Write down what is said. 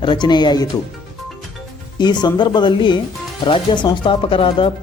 ರಚನೆಯಾಯಿತು. ಈ ಸಂದರ್ಭದಲ್ಲಿ ರಾಜ್ಯ ಸಂಸ್ಥಾಪಕರಾದ.